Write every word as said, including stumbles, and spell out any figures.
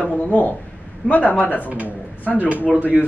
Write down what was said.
ものの、まだまだそのさんじゅうろくボルトユー。